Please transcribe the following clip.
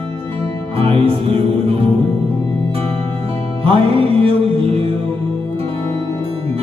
Ai dịu lối hãy yêu nhiều.